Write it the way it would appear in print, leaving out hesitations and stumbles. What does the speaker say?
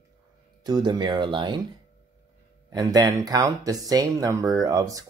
to the mirror line, and then count the same number of